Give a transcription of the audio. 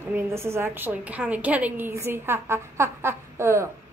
I mean, this is actually kind of getting easy. Ha ha ha ha.